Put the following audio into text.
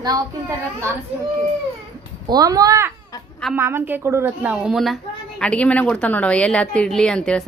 ನಾವು ಹೋಕ್ಕಿಂತ ನಾನು. ಓಮು, ಆ ಮಾಮನ ಕೈ ಕೊಡು ರತ್ನ. ಓಮುನ ಅಡ್ಗೆ ಮನೆಗೆ ಕೊಡ್ತಾನ ನೋಡವ, ಎಲ್ಲಿ ಹತ್ತಿ ಇಡ್ಲಿ ಅಂತೇಳಿ.